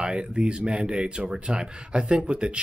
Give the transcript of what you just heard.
These mandates over time. I think with the